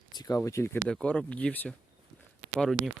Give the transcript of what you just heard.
Цікаво тільки, де короп дівся. Пару днів.